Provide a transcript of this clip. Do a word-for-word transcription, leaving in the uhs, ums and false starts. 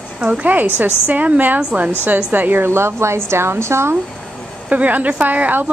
Okay, so Sam Maslin says that your Love Lies Down song from your Under Fire album.